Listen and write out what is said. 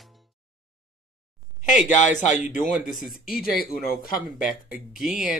Hey guys, how you doing? This is EJ Uno coming back again.